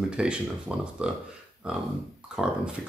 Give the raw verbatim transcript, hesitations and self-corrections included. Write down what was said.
Limitation of one of the um, carbon fixing.